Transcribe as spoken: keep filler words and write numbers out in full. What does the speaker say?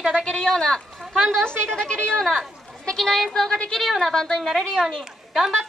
いただけるような、感動していただけるような素敵な演奏ができるようなバンドになれるように頑張って。